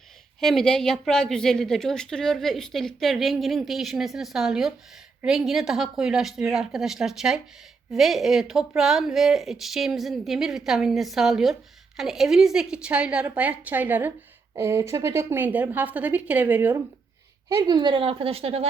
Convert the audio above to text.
Hem de yaprağı güzelliği de coşturuyor ve üstelik de renginin değişmesini sağlıyor. Rengini daha koyulaştırıyor arkadaşlar çay. Ve toprağın ve çiçeğimizin demir vitaminini sağlıyor. Hani evinizdeki çayları, bayat çayları çöpe dökmeyin derim. Haftada bir kere veriyorum. Her gün veren arkadaşlar da var.